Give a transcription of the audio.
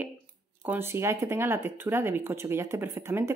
Consigáis que tenga la textura de bizcocho, que ya esté perfectamente.